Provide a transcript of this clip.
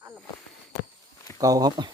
เก่าครับ